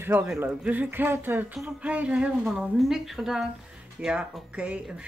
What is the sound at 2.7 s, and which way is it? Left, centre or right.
Speech, centre.